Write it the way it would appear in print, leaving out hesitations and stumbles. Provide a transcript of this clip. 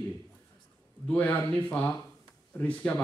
2 anni fa rischiavamo.